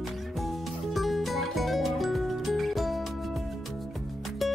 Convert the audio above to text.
Será que é?